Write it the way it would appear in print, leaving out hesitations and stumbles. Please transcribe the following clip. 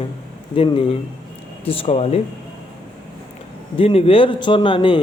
దీన్ని తీసుకోవాలి. దీన్ని వేరు చూర్ణాన్ని.